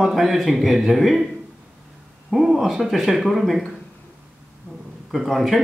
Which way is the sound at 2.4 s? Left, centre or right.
Centre.